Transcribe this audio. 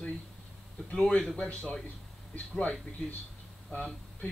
The glory of the website is great because people.